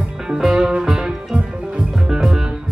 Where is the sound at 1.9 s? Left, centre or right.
Centre.